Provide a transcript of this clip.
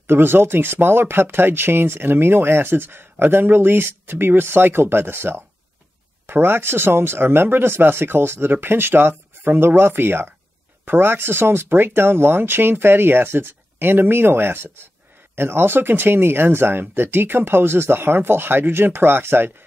The resulting smaller peptide chains and amino acids are then released to be recycled by the cell. Peroxisomes are membranous vesicles that are pinched off from the rough ER. Peroxisomes break down long-chain fatty acids and amino acids, and also contain the enzyme that decomposes the harmful hydrogen peroxide.